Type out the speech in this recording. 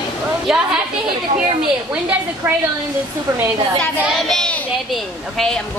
Y'all have to hit the pyramid. When does the cradle and the Superman go? 7. 7. Okay, I'm going.